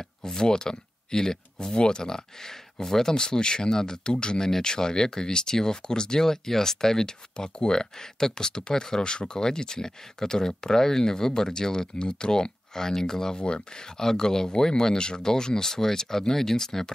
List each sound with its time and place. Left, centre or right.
0.3 s speech: left
4.4 s speech: centre
7.3 s speech: left